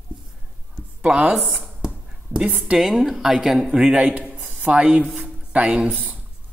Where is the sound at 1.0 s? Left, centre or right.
Right.